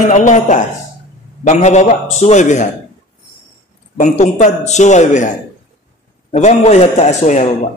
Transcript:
In Allah ha taas. Bang ha baba', subay bihan. Bang tungpad, subay bihan. Na bang way ha taas, way ha baba'.